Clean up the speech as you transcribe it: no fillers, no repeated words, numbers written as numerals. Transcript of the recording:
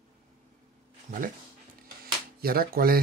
¿Vale? Y ahora, ¿cuál es